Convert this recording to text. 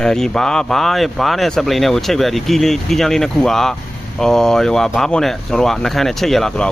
အဲဒီဘားနဲ့ spring နဲ့ကိုချိတ်ပဲဒီကီးလေးကီးချမ်းလေးနှစ်ခုကဟိုဟာဘားဘော့နဲ့ကျွန်တော်တို့ကနှုတ်ခမ်းနဲ့ချိတ်ရလားဆိုတာ။